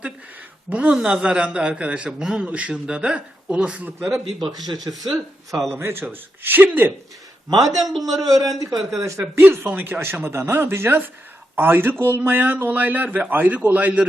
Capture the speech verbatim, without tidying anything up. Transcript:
Bunun nazarında arkadaşlar, bunun ışığında da olasılıklara bir bakış açısı sağlamaya çalıştık. Şimdi madem bunları öğrendik arkadaşlar, bir sonraki aşamada ne yapacağız? Ayrık olmayan olaylar ve ayrık olayları